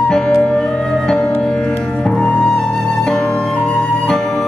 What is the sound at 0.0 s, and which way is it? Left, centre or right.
Music, centre.